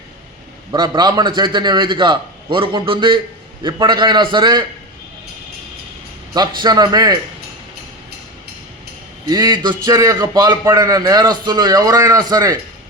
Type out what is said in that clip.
బ్రాహ్మణ చైతన్య వేదిక కోరుకుంటుంది. ఇప్పటికైనా సరే తక్షణమే ఈ దుశ్చర్యకు పాల్పడిన నేరస్తులు ఎవరైనా సరే.